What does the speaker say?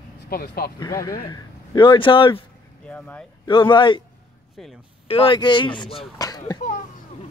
Spun as fast as well, isn't it? You alright, Tove? Yeah, mate. You alright, mate? Feeling You alright, geez?